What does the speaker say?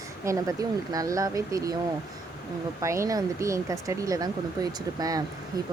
என்னை பற்றி உங்களுக்கு நல்லாவே தெரியும். உங்கள் பையனை வந்துட்டு என் கஸ்டடியில் தான் கொண்டு போய் வச்சுருப்பேன். இப்போ.